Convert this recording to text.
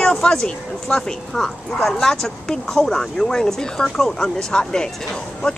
Fuzzy and fluffy, huh? You got lots of big coat on. You're wearing a big fur coat on this hot day. What